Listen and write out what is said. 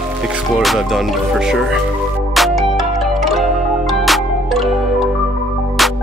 Explorers I've done for sure.